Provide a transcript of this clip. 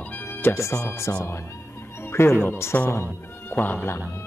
จะซอกซอน เพื่อหลบซ่อนความหลัง